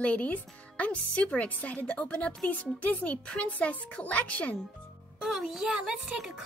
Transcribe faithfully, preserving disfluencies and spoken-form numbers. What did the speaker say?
Ladies, I'm super excited to open up these Disney Princess collection. Oh yeah, let's take a